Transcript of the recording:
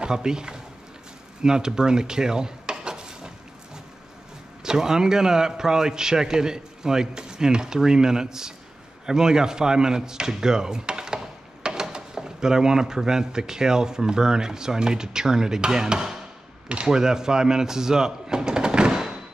Puppy, not to burn the kale. So I'm gonna probably check it like in 3 minutes. I've only got 5 minutes to go, but I want to prevent the kale from burning, so I need to turn it again before that 5 minutes is up.